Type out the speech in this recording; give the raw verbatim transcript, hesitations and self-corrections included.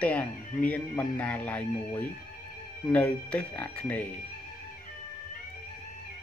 ទាំងមានបណ្ណាល័យមួយនៅទិសអាគ្នេយ៍។